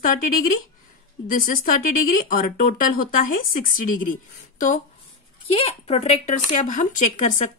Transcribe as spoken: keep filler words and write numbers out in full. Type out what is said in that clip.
Thirty degree, this is thirty degree और total होता है सिक्सटी डिग्री। तो ये प्रोट्रैक्टर से अब हम चेक कर सकते।